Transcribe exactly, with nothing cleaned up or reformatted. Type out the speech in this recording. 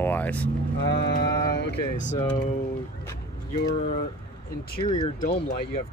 Wise? Uh, okay, so your interior dome light, you have.